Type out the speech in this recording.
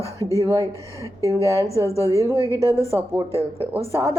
Divine, இவங்க ancestors, இவங்க கிட்ட இருந்து சப்போர்ட் இருக்குது. ஒரு சாதா.